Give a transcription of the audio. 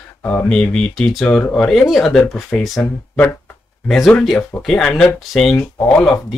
maybe teacher or any other profession, but majority of, okay, I'm not saying all of.